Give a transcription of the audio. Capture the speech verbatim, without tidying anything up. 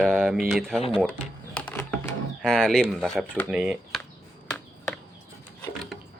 จะมีทั้งหมด ห้า เล่มนะครับชุดนี้